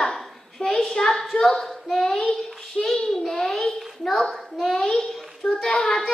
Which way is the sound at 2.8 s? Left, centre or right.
Centre.